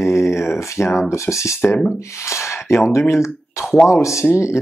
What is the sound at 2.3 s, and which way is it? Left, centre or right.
Speech, left.